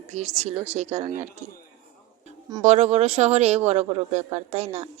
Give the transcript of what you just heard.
ভিড় ছিল সেই কারণে আর কি। বড় বড় শহরে বড় বড় ব্যাপার, তাই না?